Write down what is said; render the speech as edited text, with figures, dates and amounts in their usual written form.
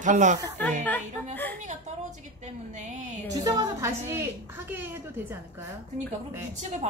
탈락. 네, 이러면 흥미가 떨어지기 때문에 주워 가서 다시 하게 해도 되지 않을까요? 그러니까 그렇게 네. 규칙을.